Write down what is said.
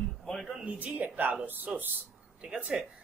Monitor নিজেই একটা আলোর সোর্স, ঠিক আছে?